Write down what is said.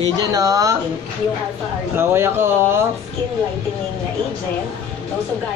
Dyan, oh. Yung alpha Away ako, oh. Skin lightening na agent. No, so.